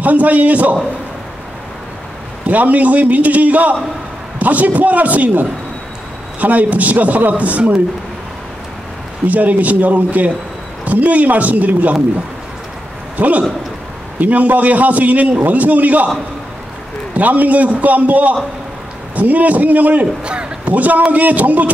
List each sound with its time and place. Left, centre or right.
0.0 s a man's voice: right
2.4 s a man's voice: right
9.3 s a man's voice: right
13.2 s a man's voice: right
17.1 s a man's voice: right